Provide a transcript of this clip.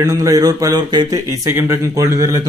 220 రూపాయల వరకు అయితే ఈ సెకండ్ రకం క్వాలిటీ ధరలు అయితే.